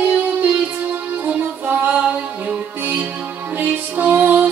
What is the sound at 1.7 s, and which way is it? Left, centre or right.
Music, right.